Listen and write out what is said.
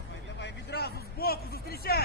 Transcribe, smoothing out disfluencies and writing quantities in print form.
Давай, відразу збоку зустрічай!